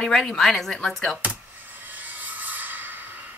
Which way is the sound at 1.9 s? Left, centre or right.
Right.